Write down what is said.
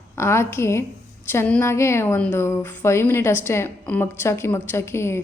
ಹಾಕಿ ಚೆನ್ನಾಗೆ ಒಂದು 5 ಮಿನಿಟ್ ಅಷ್ಟೇ ಮಗ್ಚಾಕಿ ಮಗ್ಚಾಕಿ.